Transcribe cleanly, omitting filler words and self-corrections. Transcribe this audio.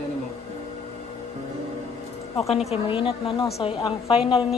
Okay ni kay moinat man, no. So ang final.